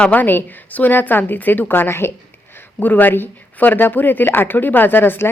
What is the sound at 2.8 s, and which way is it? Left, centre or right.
A woman's voice, left.